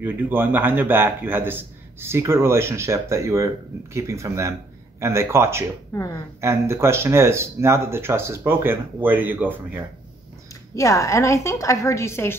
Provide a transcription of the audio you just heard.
You were going behind their back. You had this secret relationship that you were keeping from them, and they caught you. And the question is, now that the trust is broken, where do you go from here? Yeah, and I think I've heard you say